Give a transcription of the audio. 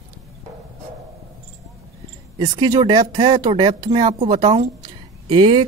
इसकी जो डेप्थ है, तो डेप्थ में आपको बताऊं, 1